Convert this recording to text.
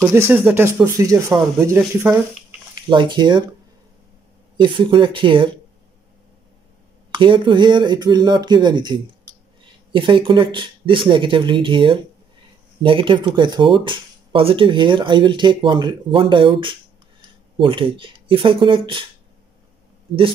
So this is the test procedure for bridge rectifier. Like here, if we connect here, here to here, it will not give anything. If I connect this negative lead here, negative to cathode, positive here, I will take one diode voltage. If I connect this